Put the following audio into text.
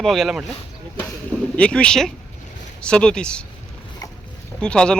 भाव गेला म्हटलं? 2137, 2000.